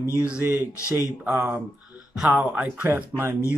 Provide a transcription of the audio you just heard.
Music, shape how I craft my music.